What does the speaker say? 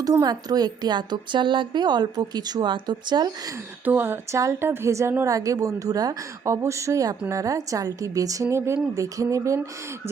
শুধুমাত্র একটি আতপ চাল লাগবে, অল্প কিছু আতপ চাল। তো চালটা ভেজানোর আগে বন্ধুরা অবশ্যই আপনারা চালটি বেছে নেবেন, দেখে নেবেন।